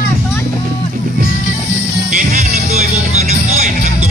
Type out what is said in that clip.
เขต 5นำโดยวงนำด้วยนะครับ